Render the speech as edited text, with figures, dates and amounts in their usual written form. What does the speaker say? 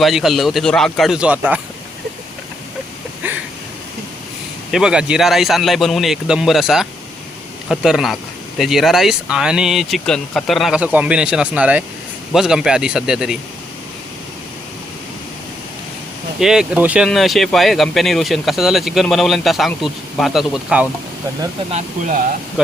भाजी खाल्लं, त्याचा राग काढूचो आता. हे बघा, जिरा राईस आणलाय बनवून एक नंबर असा खतरनाक. ते जिरा राईस आणि चिकन खतरनाक असं कॉम्बिनेशन असणार आहे. बस गंप्या आधी सध्या तरी. एक रोशन शेफ आहे गंप्यानी. रोशन, कसं झालं चिकन बनवलं आणि त्या सांग तूच भातासोबत खाऊन. कलर तर नागपुळा.